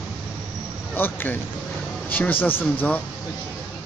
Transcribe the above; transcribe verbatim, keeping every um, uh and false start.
Ok, ci mi sta stronzo.